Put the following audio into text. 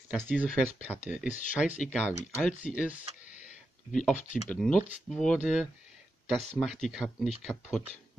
Dass diese Festplatte ist scheißegal, wie alt sie ist, wie oft sie benutzt wurde, das macht die nicht kaputt.